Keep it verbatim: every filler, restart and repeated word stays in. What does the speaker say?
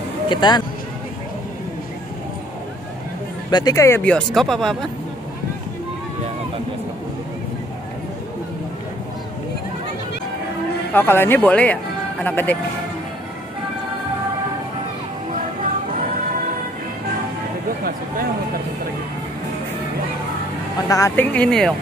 Kita berarti kayak bioskop apa-apa? Ya, nonton bioskop. Oh, kalau ini boleh ya, anak gede. Tapi gue nggak suka yang muter-muter gitu. Ontak-ating ini dong.